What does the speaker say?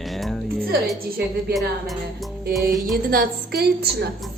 Które dzisiaj wybieramy? Jedenastkę i trzynastkę.